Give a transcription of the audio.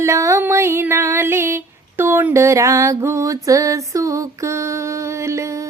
मैनाले तोंड राघूच सुकल.